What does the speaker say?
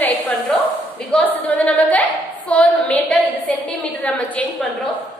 Right பண்றோம். Because இது வந்து நமக்கு 4 மீட்டர், இது சென்டிமீட்டர் நம்ம சேஞ்ச் பண்றோம்.